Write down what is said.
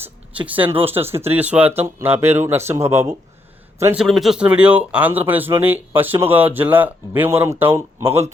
Chicks and రోస్టర్స్కి తిరిగి స్వాగతం. నా పేరు నరసింహబాబు. ఫ్రెండ్స్, ఇప్పుడు మీరు చూస్తున్న వీడియో ఆంధ్రప్రదేశ్లోని పశ్చిమ గోదావరి జిల్లా భీమవరం టౌన్.